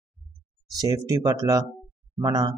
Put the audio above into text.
Safety పట్ల మన.